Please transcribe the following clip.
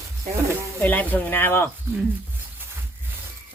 เอ้ยไล่ไปชงอยู่นาบ่ อืม